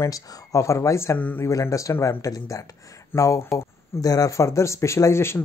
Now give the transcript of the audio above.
Of her voice, and you will understand why I am telling that. Now there are further specialization.